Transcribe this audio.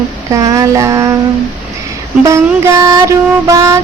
కాల. బంగారు.